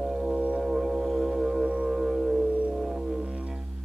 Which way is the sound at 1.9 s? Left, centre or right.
Centre.